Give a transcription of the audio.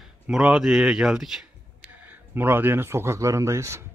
Muradiye'ye geldik. Muradiye'nin sokaklarındayız.